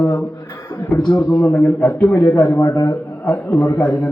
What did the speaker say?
പിടിച്ചു നിർത്തുന്നുണ്ടെങ്കിൽ ഏറ്റവും വലിയ കാര്യമായിട്ട് ഉള്ളൊരു കാര്യം.